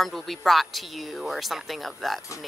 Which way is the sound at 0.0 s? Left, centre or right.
Centre.